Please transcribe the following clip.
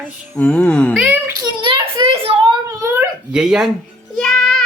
Benim Kinderfeest olmuş. Ye yen. Ya.